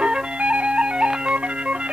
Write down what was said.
(no speech)